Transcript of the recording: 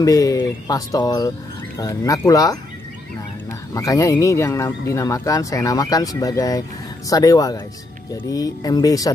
MB Pastol Nakula. Nah, makanya ini yang dinamakan, saya namakan sebagai Sadewa guys. Jadi MB